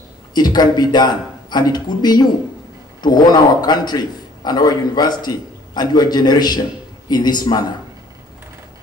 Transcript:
It can be done, and it could be you to honor our country and our university and your generation in this manner.